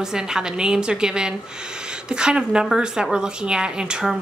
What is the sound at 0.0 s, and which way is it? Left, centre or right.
A woman's voice, centre.